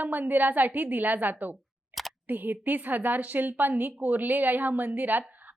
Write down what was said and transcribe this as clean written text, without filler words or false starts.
मंदिरासाठी दिला जातो. 33,000 शिल्पांनी कोरलेल्या ह्या मंदिरात.